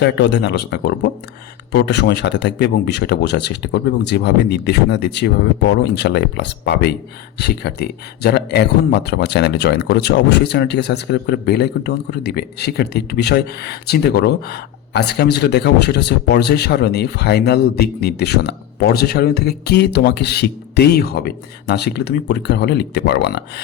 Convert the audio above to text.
একটা অধ্যায় আলোচনা করব। পুরোটা সময় সাথে থাকবে এবং বিষয়টা বোঝার চেষ্টা করবে এবং যেভাবে নির্দেশনা দিচ্ছি এভাবে পড়ো, ইনশাল্লাহ A+ পাবেই। শিক্ষার্থী যারা এখন মাত্র আমার চ্যানেলে জয়েন করেছে, অবশ্যই চ্যানেলটিকে সাবস্ক্রাইব করে বেল আইকনটি অন করে দিবে। শিক্ষার্থী, একটি বিষয় চিন্তা করো, আজকে আমি যেটা দেখাবো সেটা হচ্ছে পর্যায় সারণী ফাইনাল দিক নির্দেশনা। পর্যায় সারণী থেকে কি তোমাকে শিখতেই হবে, না শিখলে তুমি পরীক্ষার হলে লিখতে পারবে না।